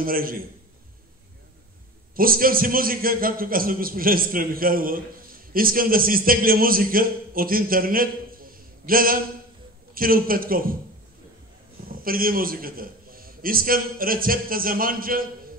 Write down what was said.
Мрежи. Пускам си музика, както каза госпожа Искра Михайлова. Искам да си изтегля музика от интернет. Гледам Кирил Петков. Преди музиката. Искам рецепта за манджа.